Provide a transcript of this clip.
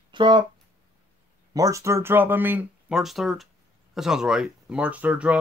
drop. March 3rd drop, I mean. March 3rd. That sounds right. March 3rd drop.